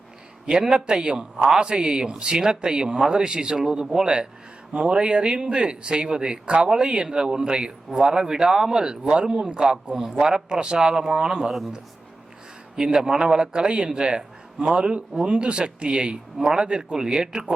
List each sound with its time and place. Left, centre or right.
0.6 s speech: centre
3.6 s speech: centre
12.7 s speech: centre